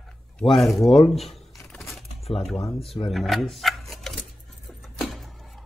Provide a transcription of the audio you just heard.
Wire world, flat ones, very nice.